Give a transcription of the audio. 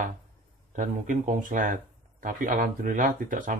dan mungkin konslet. Tapi alhamdulillah tidak sampai.